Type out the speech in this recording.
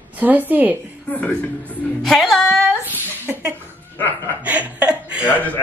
So that's it. Hey, loves. Yeah, I just